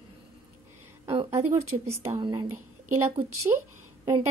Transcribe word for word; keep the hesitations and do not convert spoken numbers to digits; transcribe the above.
అది కూడా చూపిస్తూ ఉండండి. ఇలా కుచ్చి వెంటనే.